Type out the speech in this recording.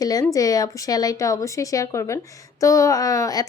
যে আপু সেলাইটা অবশ্যই শেয়ার করবেন। তো।